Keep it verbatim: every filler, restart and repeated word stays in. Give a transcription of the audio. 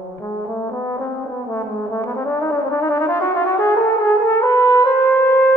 (no speech)